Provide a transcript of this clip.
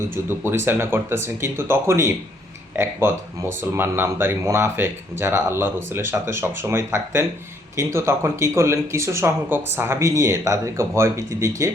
যুদ্ধ পরিচালনা করতেছেন। কিন্তু তখনই একপথ মুসলমান নামদারি মোনাফেক, যারা আল্লাহ রসুলের সাথে সবসময় থাকতেন, কিন্তু তখন কি করলেন, কিছু সংখ্যক সাহাবি নিয়ে তাদেরকে ভয়ভীতি দেখিয়ে।